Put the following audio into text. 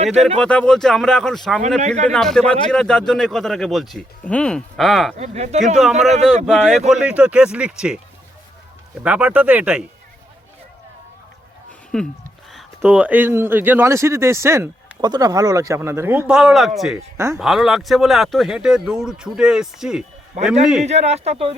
এদের কথা বলছে, আমরা এখন সামনে ফিল্ডে নামতে পারছি না, যার জন্য এই কথাটাকে বলছি। হ্যাঁ, কিন্তু আমরা তো এ করলেই তো কেস লিখছে, ব্যাপারটা তো এটাই। তো এই যে নলেজ সিটিতে এসছেন, কতটা ভালো লাগছে আপনাদের? খুব ভালো লাগছে। হ্যাঁ? ভালো লাগছে বলে এত হেঁটে দৌড় ছুটে এসছি এমনি। নিজের রাস্তা তৈরি।